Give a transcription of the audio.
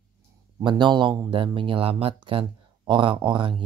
Menolong dan menyelamatkan orang-orang.